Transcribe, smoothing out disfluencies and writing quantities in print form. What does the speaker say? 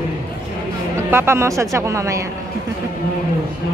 Magpapamassage ako mamaya.